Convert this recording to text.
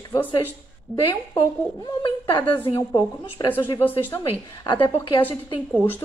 Que vocês deem um pouco, uma aumentadazinha um pouco nos preços de vocês também. Até porque a gente tem custo.